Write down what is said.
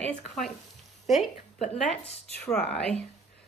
It's quite thick, but let's try.